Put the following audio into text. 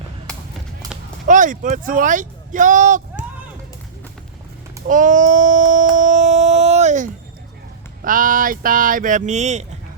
เฮ้ย เปิดสวย ยก โอ้ย ตาย ตายแบบนี้